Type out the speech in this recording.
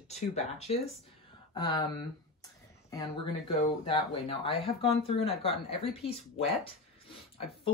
Two batches. And we're gonna go that way. Now I have gone through and I've gotten every piece wet. I've